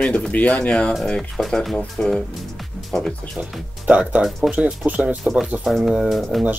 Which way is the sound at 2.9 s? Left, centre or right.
Centre.